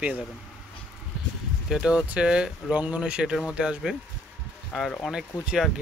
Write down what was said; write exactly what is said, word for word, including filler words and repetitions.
পেয়ে যাবেন। তো এটা হচ্ছে রংধনু শেডের মধ্যে আসবে, আর অনেক কুচি আর।